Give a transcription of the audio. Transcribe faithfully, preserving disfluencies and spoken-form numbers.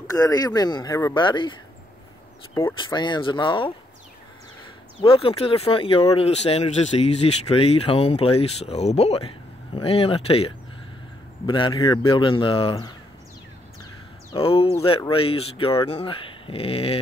Good evening, everybody, sports fans and all. Welcome to the front yard of the Sanders' Easy Street home place. Oh boy, man, I tell you, been out here building the, oh, that raised garden, and